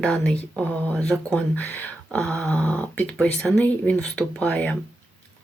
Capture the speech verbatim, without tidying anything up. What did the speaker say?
Даний о, закон а, підписаний, він вступає.